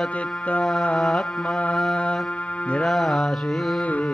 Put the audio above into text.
चित्तात्मा निराशी.